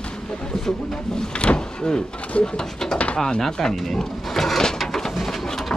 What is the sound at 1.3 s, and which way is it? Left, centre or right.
Speech, left.